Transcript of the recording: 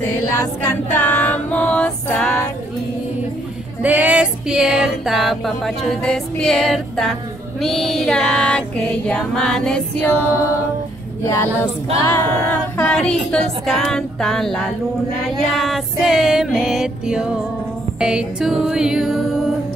Se las cantamos aquí. Despierta, papachuy, despierta. Mira que ya amaneció. Ya los pajaritos cantan, la luna ya se metió. Hey to you.